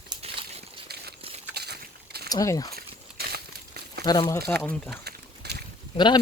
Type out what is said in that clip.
Okay na. Para makakaon ka. Grabe.